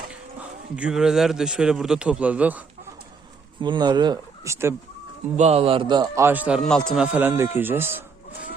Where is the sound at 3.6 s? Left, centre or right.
Centre.